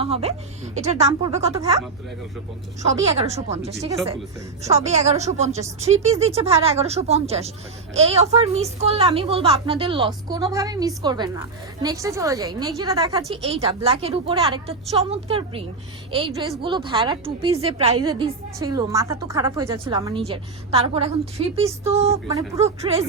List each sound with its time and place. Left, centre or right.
0.0 s speech: centre
3.2 s a woman's voice: right